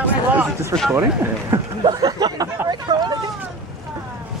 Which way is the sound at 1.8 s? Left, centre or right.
Right.